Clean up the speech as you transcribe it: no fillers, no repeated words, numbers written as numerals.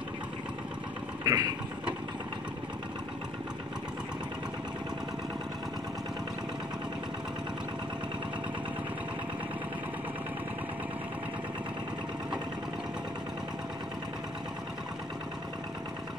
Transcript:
(no speech)